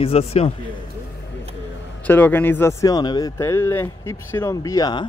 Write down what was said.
C'è l'organizzazione, vedete, LYBA.